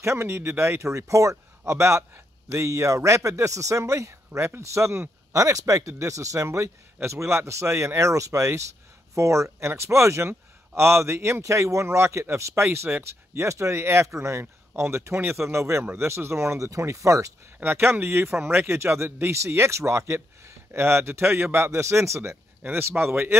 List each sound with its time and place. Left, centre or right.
0.0 s speech: right
1.3 s a man's voice: right
5.3 s speech: right
14.0 s speech: right
17.6 s speech: right
22.7 s speech: right